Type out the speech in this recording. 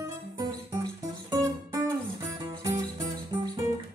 (no speech)